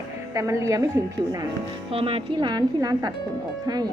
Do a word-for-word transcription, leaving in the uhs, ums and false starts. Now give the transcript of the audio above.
แต่มันเลียไม่ถึงผิวหนัง พอมาที่ร้านที่ร้านตัดขนออกให้